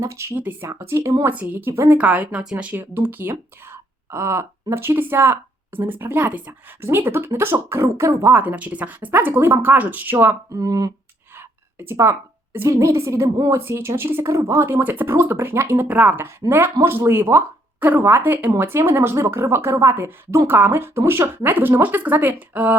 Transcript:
Навчитися оці емоції, які виникають на оці наші думки, навчитися з ними справлятися. Розумієте, тут не то, що керувати навчитися. Насправді, коли вам кажуть, що типа, звільнитися від емоцій чи навчитися керувати емоціями, це просто брехня і неправда. Неможливо керувати емоціями, неможливо керувати думками, тому що, знаєте, ви ж не можете сказати.